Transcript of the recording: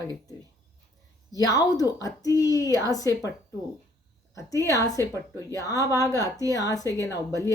ಆಗಿರ್ತೀವಿ. ಯಾವುದು ಅತಿ ಆಸೆ ಪಟ್ಟು, ಯಾವಾಗ ಅತಿ ಆಸೆಗೆ ನಾವು ಬಲಿ.